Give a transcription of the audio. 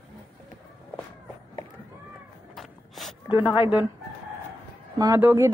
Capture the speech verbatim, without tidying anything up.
Doon na kayo doon. Mga doggy.